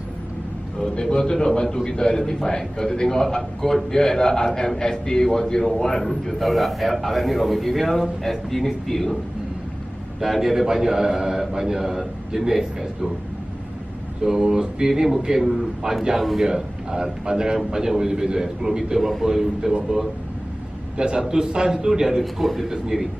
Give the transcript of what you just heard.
So table tu nak bantu kita identify. Kalau kita tengok code dia adalah RMST 101, kita tahu lah RM ni raw material, ST ni steel. Dan dia ada banyak banyak jenis kat situ. So steel ni mungkin panjang dia, panjang panjang berbeza-beza, 10 meter berapa, 5 meter berapa. Dan satu size tu dia ada code dia tersendiri.